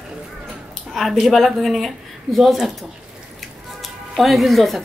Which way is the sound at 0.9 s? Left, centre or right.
Centre.